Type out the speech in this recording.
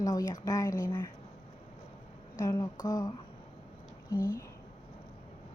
เราอยากได้เลยนะ แล้วเราก็ อย่างนี้